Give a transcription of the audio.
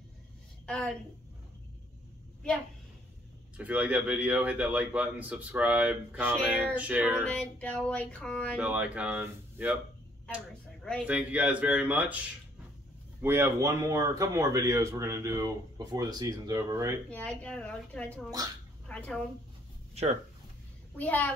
Yeah. If you like that video, hit that like button, subscribe, comment, share, comment, bell icon. Bell icon. Yep. Everything, right? Thank you guys very much. We have a couple more videos we're going to do before the season's over, right? Yeah, I got it. Can I tell them? Can I tell them? Sure. We have.